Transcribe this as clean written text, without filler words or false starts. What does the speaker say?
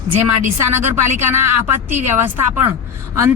જેમાં ડીસા નગરપાલિકાના આપત્તિ વ્યવસ્થાપન.